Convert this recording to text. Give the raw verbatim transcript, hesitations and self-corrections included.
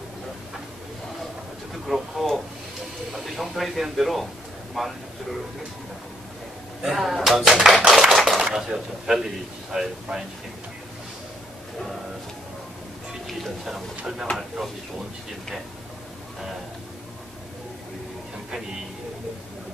그래서 어쨌든 그렇고 아주 형편이 되는 대로 많은 협조를 하겠습니다. 네, 감사합니다. 안녕하세요. 저 밸리 지사의 브라이언 최입니다. 어, 취지 자체는 뭐 설명할 필요 없이 좋은 취지인데, 에, 그 형편이.